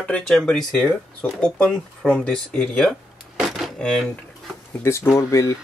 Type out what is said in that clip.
Cartridge chamber is here, so open from this area and this door will